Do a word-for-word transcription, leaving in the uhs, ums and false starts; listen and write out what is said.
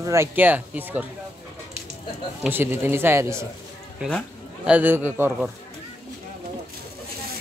রাখিয়া পিস কর, মুর্শিদ দিতে নিচে আয়া রইছে। কেনা? কর কর।